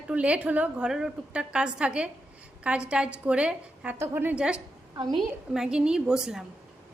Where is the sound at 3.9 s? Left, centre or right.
Right.